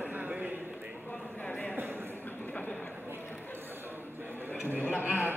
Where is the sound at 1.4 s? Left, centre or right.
Left.